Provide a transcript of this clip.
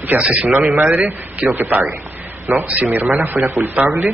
Que asesinó a mi madre, quiero que pague, ¿no? Si mi hermana fuera culpable.